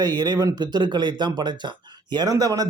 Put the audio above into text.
இறைவன் பித்திருக்களைத்தான் படைச்சான். இறந்தவனை.